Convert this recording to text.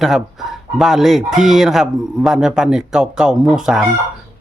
นะครับ บ้านเลขที่นะครับ บ้านแม่ปันนี่99หมู่3